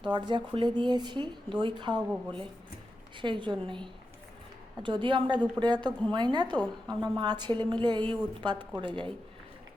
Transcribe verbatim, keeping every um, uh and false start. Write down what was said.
দরজা খুলে দিয়েছি দই খাওয়াবো বলে, সেই জন্যেই। যদিও আমরা দুপুরে এত ঘুমাই না তো, আমরা মা ছেলে মিলে এই উৎপাত করে যাই।